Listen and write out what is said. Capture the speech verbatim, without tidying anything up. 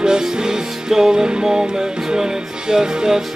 Just these stolen moments when it's just us.